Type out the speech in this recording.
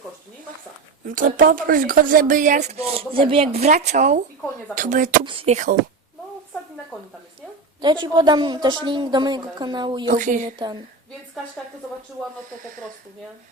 Kości, nie? I ma psa. No to poproś go, żeby jak wracał, I konie to by tu przyjechał. No, stadnina koni tam jest, nie? To ja ci podam też link do mojego kanału i ogólnie ten. Więc Kaśka jak to zobaczyła, no to po prostu, nie?